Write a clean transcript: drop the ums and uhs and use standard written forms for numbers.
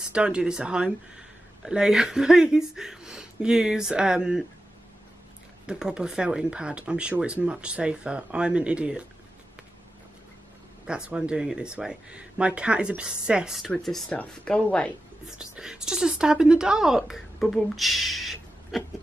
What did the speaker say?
Don't do this at home. Please use the proper felting pad. I'm sure it's much safer. I'm an idiot. That's why I'm doing it this way. My cat is obsessed with this stuff. Go away. It's just a stab in the dark. Boom, boom.